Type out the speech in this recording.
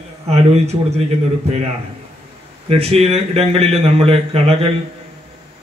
ആലോചിച്ചു കൊടുത്തിരിക്കുന്ന ഒരു പേരാണ്. കൃഷിയിടങ്ങളിൽ നമ്മൾ കളകൾ.